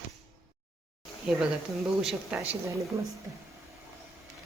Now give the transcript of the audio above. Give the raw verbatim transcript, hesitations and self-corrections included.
हे बघा, तुम्ही बघू शकता, असे झालेत मस्त.